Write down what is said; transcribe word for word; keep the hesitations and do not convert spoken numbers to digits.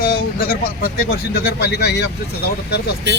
नगर प्रत्येक वर्षी नगरपालिका ही आमची सजावट करत असते.